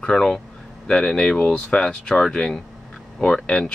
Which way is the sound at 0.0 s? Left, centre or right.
Centre.